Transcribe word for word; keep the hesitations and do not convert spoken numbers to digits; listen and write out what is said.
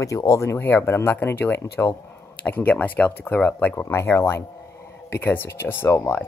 With you all the new hair, but I'm not gonna do it until I can get my scalp to clear up, like my hairline, because there's just so much.